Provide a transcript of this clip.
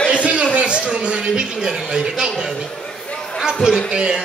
It's in the restroom, honey. We can get it later. Don't worry. I'll put it there.